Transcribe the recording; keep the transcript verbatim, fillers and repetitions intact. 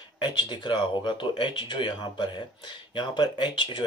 H दिख रहा होगा। तो H जो यहाँ पर है, यहाँ पर H जो।